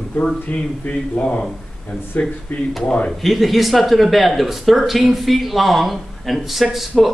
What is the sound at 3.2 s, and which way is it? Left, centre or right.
Speech, centre.